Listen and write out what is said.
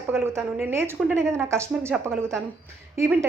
చెప్పగలుగుతాను? నేను నేర్చుకుంటేనే కదా నా కస్టమర్కి చెప్పగలుగుతాను. ఈవెంట్.